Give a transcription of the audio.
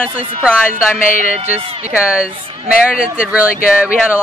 Honestly surprised I made it just because Meredith did really good. We had a